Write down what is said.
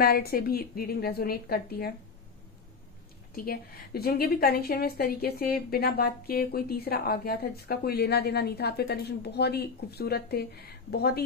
Married से भी reading resonate करती है, ठीक है। तो जिनके भी कनेक्शन में इस तरीके से बिना बात के कोई तीसरा आ गया था जिसका कोई लेना देना नहीं था, आपके कनेक्शन बहुत ही खूबसूरत थे, बहुत ही।